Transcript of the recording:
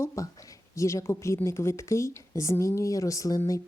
Їжакоплідник виткий змінює рослинний.